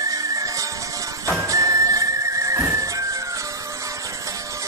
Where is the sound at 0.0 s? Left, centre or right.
Right.